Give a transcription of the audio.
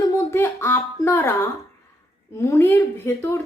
মধ্যে আপনারা মনের ভেতর।